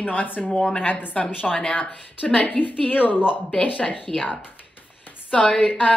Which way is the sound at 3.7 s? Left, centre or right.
Left.